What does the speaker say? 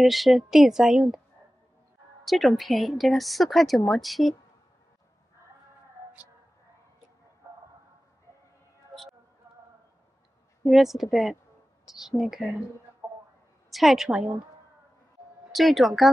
这是地栽用的，这种便宜，这个4块9毛7。Raised bed，这是那个菜床用的。这种刚。